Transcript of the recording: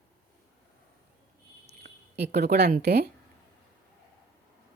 ఇక్కడ కూడా అంతే.